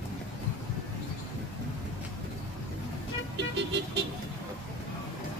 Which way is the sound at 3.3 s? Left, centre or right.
Right.